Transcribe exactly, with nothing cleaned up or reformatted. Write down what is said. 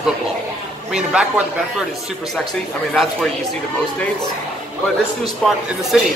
Football. I mean, the back part of Bedford is super sexy. I mean, that's where you see the most dates. But this new spot in the city.